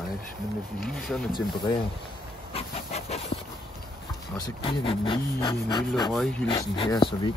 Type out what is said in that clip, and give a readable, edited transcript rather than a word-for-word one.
Men at de lige sådan er tempereret. Og så giver vi dem lige en lille røghilsen her, så vi ikke.